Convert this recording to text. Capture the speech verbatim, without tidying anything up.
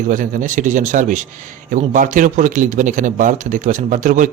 দেখতে পাচ্ছেন এখানে সিটিজেন সার্ভিস এবং বার্থের উপরে ক্লিক দেবেন। এখানে বার্থ দেখতে পাচ্ছেন, বার্থের উপরে।